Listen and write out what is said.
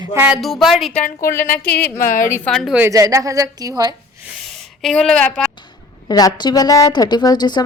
হ্যাঁ, দুবার রিটার্ন করলে নাকি রিফান্ড হয়ে যায়। দেখা যাক কি হয়, এই হলো ব্যাপার। রাত্রিবেলা 31 ডিসেম্বর।